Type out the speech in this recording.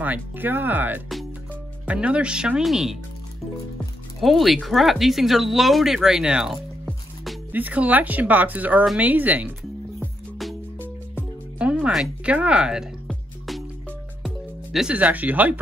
My God. Another shiny. Holy crap, these things are loaded right now. These collection boxes are amazing. Oh my God. This is actually hype.